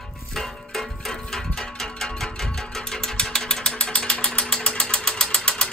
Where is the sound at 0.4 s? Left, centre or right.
Centre.